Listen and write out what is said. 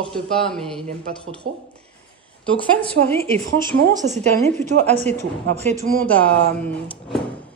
Porte pas, mais il aime pas trop trop. Donc fin de soirée, et franchement, ça s'est terminé plutôt assez tôt. Après, tout le monde a.